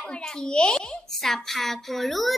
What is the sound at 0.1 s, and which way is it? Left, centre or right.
A child's voice, centre.